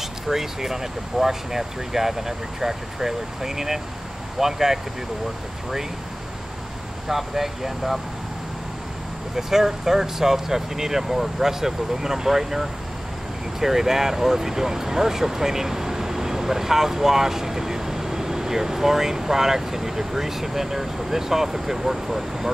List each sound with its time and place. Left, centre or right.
0.3 s speech: centre
7.1 s speech: centre
9.4 s speech: centre